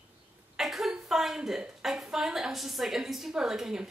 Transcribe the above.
I couldn't find it. I was just like, and these people are like getting